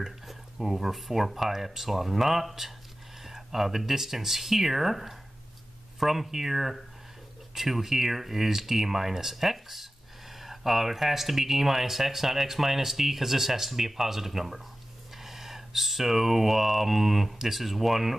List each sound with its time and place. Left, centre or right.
0.0 s speech: centre